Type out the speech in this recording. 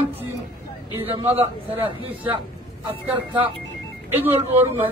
Ciidamada, saraakiisha, askarta, cid walba waan u.